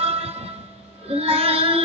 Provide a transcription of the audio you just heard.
لن.